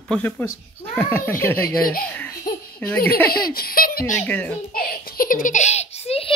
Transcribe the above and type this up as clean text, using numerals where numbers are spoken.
Push, push. Gaya, gaya. Gaya, gaya. Gaya, gaya.